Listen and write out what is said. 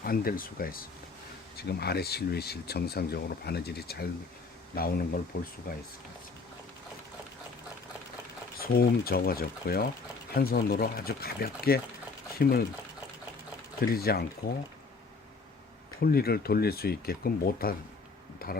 안 될 수가 있습니다. 지금 아래실 위실 정상적으로 바느질이 잘 나오는 걸 볼 수가 있을 것 같습니다. 소음 적어졌고요. 한 손으로 아주 가볍게 힘을 들이지 않고 폴리를 돌릴 수 있게끔 모타 달아.